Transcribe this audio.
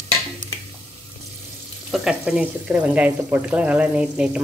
இப்போ கட் பண்ணி வச்சுருக்கிற வெங்காயத்தை போட்டுக்கலாம். நல்லா நீட் நீட்டமாக.